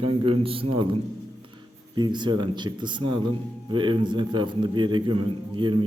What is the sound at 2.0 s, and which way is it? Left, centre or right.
A man's voice, centre.